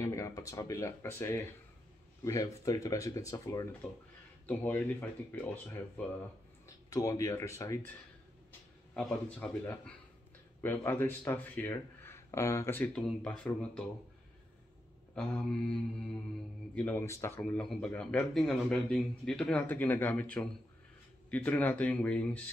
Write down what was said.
May apat sa kabila kasi we have 30 residents sa floor na to. Itong Hoyer lift, I think we also have two on the other side. Apat din sa kabila. We have other stuff here. Kasi itong bathroom na to, ginawang stock room lang kumbaga. Meron ding, dito rin natin ginagamit yung, dito rin natin yung weighing.